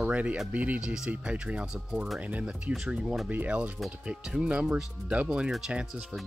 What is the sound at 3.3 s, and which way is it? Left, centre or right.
Speech, centre.